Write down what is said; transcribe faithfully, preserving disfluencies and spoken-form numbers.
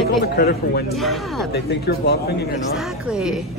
Take all the credit for when Yeah. they think you're bluffing and you're not. Exactly.